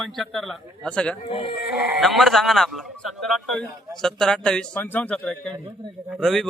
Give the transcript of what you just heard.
75ला. असं का? नंबर सांगा ना आपला. 7028. 7028. 551781. रवी.